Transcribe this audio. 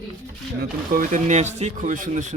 নতুন কবিতা নিয়ে আসছি, খুবই সুন্দর।